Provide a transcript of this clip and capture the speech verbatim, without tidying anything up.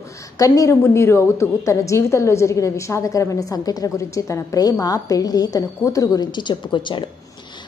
కన్నీరు మున్నీరు అవుతూ తన జీవితంలో జరిగిన విషాదకరమైన సంఘటన గురించి, తన ప్రేమ, పెళ్లి, తన కూతురు గురించి చెప్పుకొచ్చాడు.